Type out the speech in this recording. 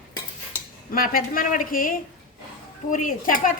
మా పెద్ద మనవడికి పూరి చపాతీ.